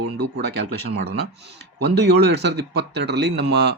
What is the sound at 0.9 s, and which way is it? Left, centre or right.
Speech, right.